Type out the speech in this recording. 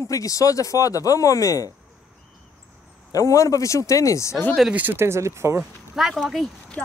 Preguiçoso é foda. Vamos, homem. É um ano pra vestir um tênis. Ajuda ele a vestir o tênis ali, por favor. Vai, coloca aí. Aqui, ó.